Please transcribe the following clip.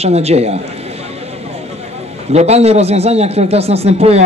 Nadzieja. Globalne rozwiązania, które teraz następują,